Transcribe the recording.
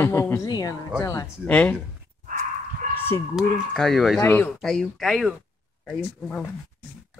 Mãozinha, Lourdes, olha lá. É. Segura. Caiu aí de novo. Caiu. Caiu. Caiu. Caiu uma.